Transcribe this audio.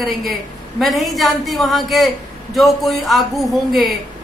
करेंगे। मैं नहीं जानती वहां के जो कोई आगू होंगे।